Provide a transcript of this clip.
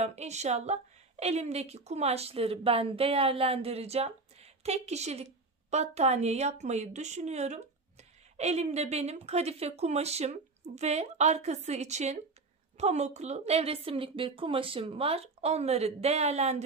İnşallah elimdeki kumaşları ben değerlendireceğim. Tek kişilik battaniye yapmayı düşünüyorum. Elimde benim kadife kumaşım ve arkası için pamuklu nevresimlik bir kumaşım var. Onları değerlendiriyorum.